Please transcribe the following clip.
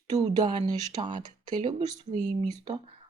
Du deine Stadt? Ти любиш своє місто?